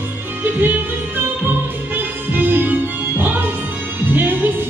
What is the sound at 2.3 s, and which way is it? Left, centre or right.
Music, right.